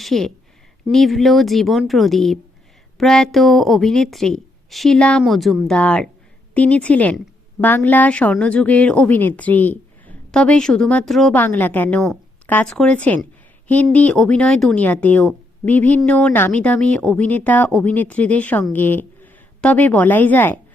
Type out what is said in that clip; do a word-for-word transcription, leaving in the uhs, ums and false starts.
সে নিভল জীবন প্রদীপ। প্রয়াত অভিনেত্রী শিলা মজুমদার, তিনি ছিলেন বাংলা স্বর্ণযুগের অভিনেত্রী। তবে শুধুমাত্র বাংলা কেন, কাজ করেছেন হিন্দি অভিনয় দুনিয়াতেও বিভিন্ন নামিদামি অভিনেতা অভিনেত্রীদের সঙ্গে। তবে বলাই যায়।